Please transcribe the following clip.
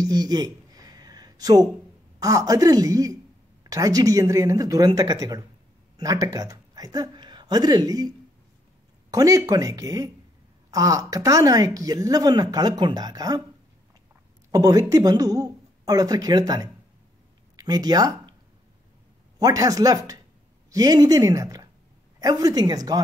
So ಅದರಲ್ಲಿ tragedy ಅಂದರೆ ಏನಂದರೆ ದುರಂತ ಕಥೆಗಳು, ನಾಟಕ ಅದು, ಆಯಿತಾ? ಅದರಲ್ಲಿ ಕೊನೆ ಕೊನೆಗೆ ಆ ಕಥಾನಾಯಕಿ ಎಲ್ಲವನ್ನ ಕಳ್ಕೊಂಡಾಗ ಒಬ್ಬ ವ್ಯಕ್ತಿ ಬಂದು ಅವಳ ಹತ್ರ ಕೇಳ್ತಾನೆ, "Medea, what has left? ಏನಿದೆ ನಿನ್ನ ಹತ್ರ? Everything has gone."